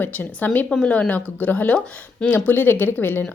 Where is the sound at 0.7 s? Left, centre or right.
Centre.